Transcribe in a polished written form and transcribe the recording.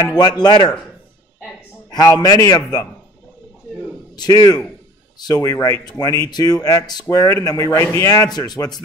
And what letter? X. How many of them? 2. 2. So we write 22x squared, and then we write the answers. What's